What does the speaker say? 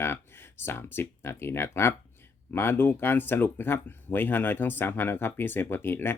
30 นาทีนะครับ มาดูการสรุปนะครับหวยฮานอยทั้ง3ฮานอยครับพิเศษปกติและ